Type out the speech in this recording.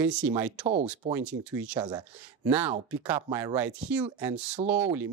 Can see my toes pointing to each other. Now pick up my right heel and slowly